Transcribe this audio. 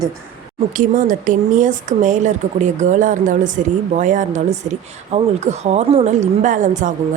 முக்கியமாக அந்த 10 இயர்ஸ்க்கு மேலே இருக்கக்கூடிய கேர்ளாக இருந்தாலும் சரி, பாயாக இருந்தாலும் சரி, அவங்களுக்கு ஹார்மோனல் இம்பேலன்ஸ் ஆகுங்க.